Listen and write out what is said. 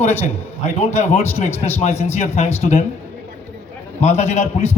করেছেন। I don't have words to express my sincere thanks to them. Malda জেলার police.